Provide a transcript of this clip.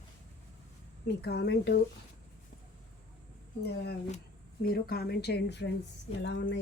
మీ కామెంటు మీరు కామెంట్ చేయండి ఫ్రెండ్స్, ఎలా ఉన్నాయి.